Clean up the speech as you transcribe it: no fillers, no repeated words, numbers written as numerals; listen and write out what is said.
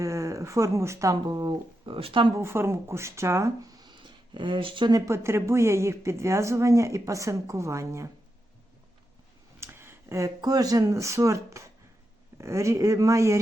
Форму штамбову форму куща, що не потребує їх підв'язування і пасинкування. Кожен сорт має